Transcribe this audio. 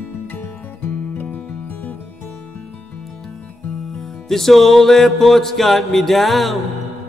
This old airport's got me down.